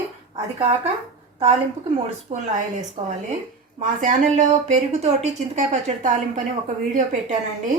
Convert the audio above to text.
అది కాక తాలింపుకి 3 స్పూన్లు ఆయిల్ వేసుకోవాలి. మా ఛానల్లో పెరుగుతోటి చింతకాయ పచ్చడి తాలింపు అని ఒక వీడియో పెట్టానండి.